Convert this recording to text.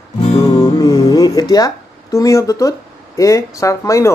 তুমি, এতিয়া তুমি শব্দটোত এ শ্বাৰ্প মাইনৰ।